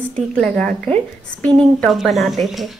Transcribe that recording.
Stick लगाकर spinning top बनाते थे।